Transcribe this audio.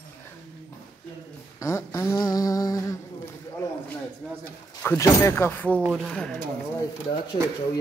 Could Jamaica food.